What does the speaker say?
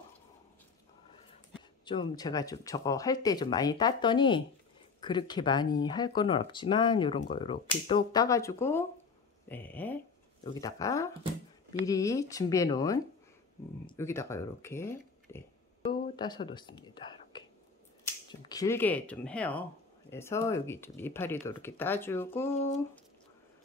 좀 제가 좀 저거 할 때 좀 많이 땄더니 그렇게 많이 할 거는 없지만 요런 거 요렇게 똑 따가지고, 네, 여기다가 미리 준비해 놓은 여기다가 요렇게, 네, 또 따서 놓습니다. 이렇게 좀 길게 좀 해요. 그래서 여기 좀 이파리도 이렇게 따주고.